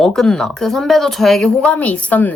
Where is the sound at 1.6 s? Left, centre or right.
Left.